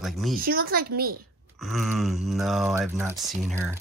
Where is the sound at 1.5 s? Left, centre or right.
Centre.